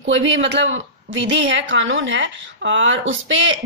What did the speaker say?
कोई भी मतलब विधि है, कानून है, और उस पे।